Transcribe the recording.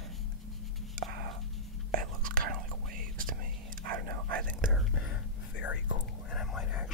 It looks kind of like waves to me. I don't know. I think they're very cool, and I might actually.